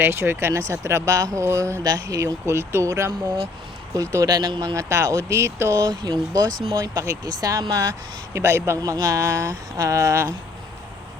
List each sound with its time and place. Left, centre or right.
0.0 s speech: right
1.8 s speech: right
2.5 s speech: right
4.3 s speech: right
4.7 s speech: right
6.0 s speech: right
6.7 s speech: right
8.3 s speech: right
8.8 s speech: right